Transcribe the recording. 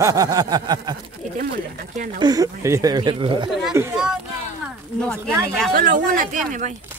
Quitémosle, aquí anda una. Sí, de verdad. No, aquí anda ya. Solo una tiene, vaya.